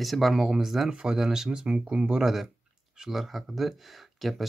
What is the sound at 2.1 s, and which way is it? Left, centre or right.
Speech, centre.